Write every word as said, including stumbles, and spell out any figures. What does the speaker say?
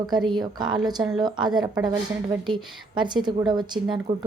ఒకరి యొక్క ఆలోచనలో ఆధారపడవలసినటువంటి పరిస్థితి కూడా వచ్చింది అనుకుంటూ.